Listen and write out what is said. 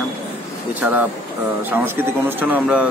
এছাড়া সাংস্কৃতিক অনুষ্ঠানও আমরা।